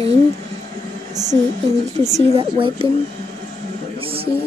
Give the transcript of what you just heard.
See, and you can see that weapon. See?